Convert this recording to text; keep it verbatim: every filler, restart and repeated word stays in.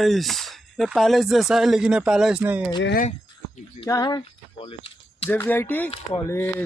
ये पैलेस जैसा है लेकिन ये पैलेस नहीं है, ये है क्या है, college, J V I T college.